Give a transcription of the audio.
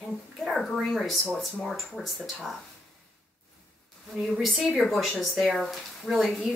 And get our greenery so it's more towards the top. When you receive your bushes, they are really